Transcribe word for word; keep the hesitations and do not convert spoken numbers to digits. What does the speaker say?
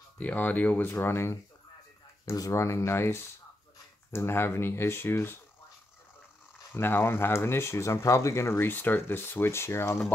The audio was running. It was running nice. Didn't have any issues. Now I'm having issues. I'm probably gonna restart this switch here on the bottom.